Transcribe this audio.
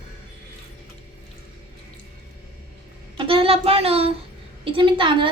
आता ह्याला आपण इथे मी तांदळाचं.